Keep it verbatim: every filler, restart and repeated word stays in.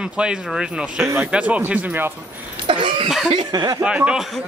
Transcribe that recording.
Plays original shit. Like, that's what pisses me off. Alright, don't.